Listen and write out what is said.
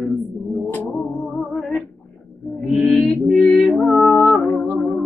Lord, lead me home.